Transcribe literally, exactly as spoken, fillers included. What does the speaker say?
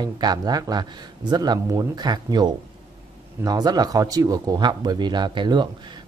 Anh cảm giác là rất là muốn khạc nhổ, nó rất là khó chịu ở cổ họng, bởi vì là cái lượng.